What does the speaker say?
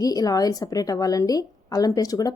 ఇలా oil separate అవ్వాలండి. అల్లం పేస్ట్ కూడా.